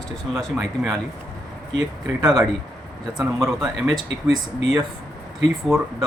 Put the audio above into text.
स्टेशनला अशी माहिती मिळाली की एक क्रेटा गाडी, ज्याचा नंबर होता MH 21 BF 34.